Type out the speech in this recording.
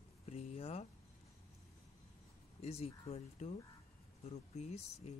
Priya is equal to rupees.